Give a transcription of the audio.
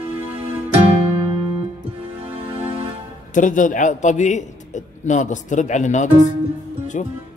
ترد طبيعي ناقص، ترد على ناقص، شوف.